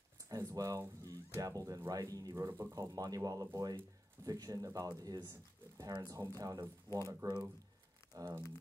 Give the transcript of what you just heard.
As well, he dabbled in writing. He wrote a book called Maniwala Boy, fiction about his parents' hometown of Walnut Grove.